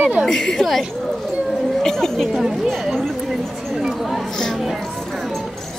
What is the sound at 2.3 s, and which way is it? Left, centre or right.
Speech, centre.